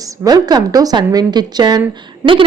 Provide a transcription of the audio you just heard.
Welcome to Sunwin kitchen. இன்னைக்கு